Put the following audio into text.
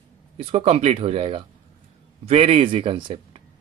इसको कंप्लीट हो जाएगा। Very easy concept.